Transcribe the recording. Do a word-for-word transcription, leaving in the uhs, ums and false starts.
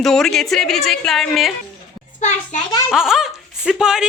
Doğru getirebilecekler mi? Siparişler geldi. Aa, sipariş.